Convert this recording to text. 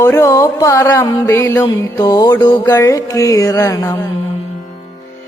ഓരോ പറമ്പിലും തോടുകൾ കീറണം.